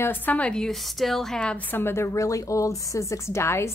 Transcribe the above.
Some of you still have some of the really old Sizzix dies.